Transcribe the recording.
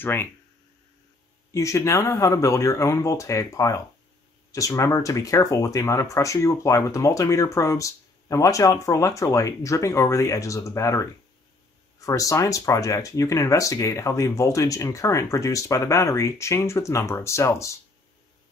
Drain. You should now know how to build your own voltaic pile. Just remember to be careful with the amount of pressure you apply with the multimeter probes and watch out for electrolyte dripping over the edges of the battery. For a science project, you can investigate how the voltage and current produced by the battery change with the number of cells.